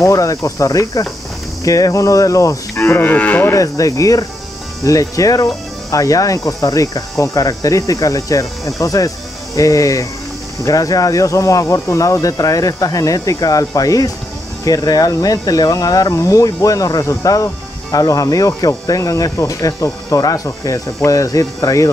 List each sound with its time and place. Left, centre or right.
0.0 s speech: left
2.8 s cattle: left
3.5 s speech: left